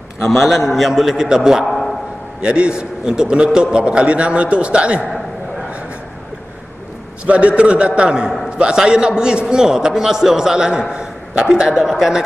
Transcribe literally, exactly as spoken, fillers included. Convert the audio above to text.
Amalan yang boleh kita buat. Jadi untuk penutup, berapa kali nak menutup ustaz ni? Sebab dia terus datang ni. Sebab saya nak beri semua, tapi masa masalahnya. Tapi tak ada makanan.